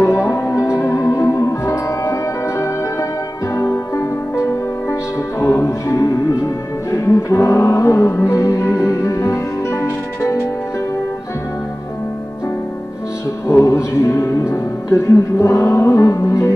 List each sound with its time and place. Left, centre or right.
0.0 s music: left
3.5 s music: left
5.4 s music: left
13.5 s music: left